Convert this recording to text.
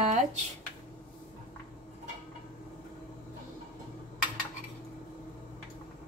प्याज।